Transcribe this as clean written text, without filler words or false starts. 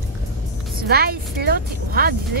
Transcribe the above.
2 Zloty. Oha, die